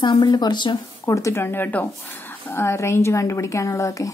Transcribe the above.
എക്സാമ്പിളിൽ കുറച്ച് കൊടുത്തിട്ടുണ്ട് കേട്ടോ, റേഞ്ച് കണ്ടുപിടിക്കാനുള്ളതൊക്കെ.